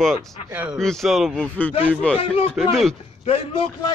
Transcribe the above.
Bucks. You sell them for 15 bucks. They look like. They look like.